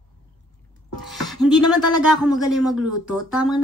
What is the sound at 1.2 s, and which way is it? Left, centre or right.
Music, centre.